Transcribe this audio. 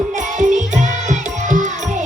पुंडलिकाच्या.